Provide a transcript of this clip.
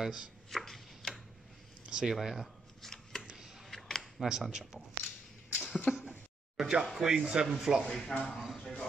Guys. See you later. Nice hand, Chapel. Jack Queen 7 flop.